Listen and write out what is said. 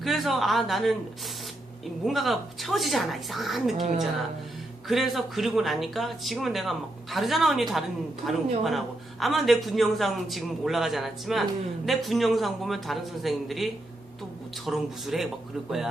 그래서 아, 나는 뭔가가 채워지지 않아. 이상한 느낌 있잖아. 그래서 그러고 나니까 지금은 내가 막 다르잖아, 언니. 다른 굿판하고. 아마 내 굿 영상 지금 올라가지 않았지만 내 굿 영상 보면 다른 선생님들이 또 뭐 저런 굿을 해 막 그럴 거야.